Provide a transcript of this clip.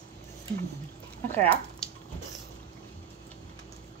Masarap.